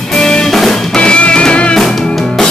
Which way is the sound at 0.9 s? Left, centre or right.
Centre.